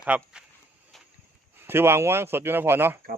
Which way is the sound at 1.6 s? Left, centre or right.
Right.